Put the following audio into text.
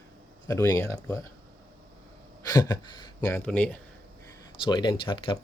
มาดูอย่างเงี้ยครับว่า งานตัวนี้ สวยเด่นชัดครับ